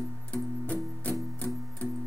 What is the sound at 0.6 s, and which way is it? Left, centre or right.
Music, left.